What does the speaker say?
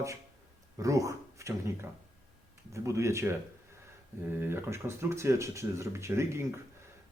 Ruch wciągnika. Wybudujecie jakąś konstrukcję, czy zrobicie rigging.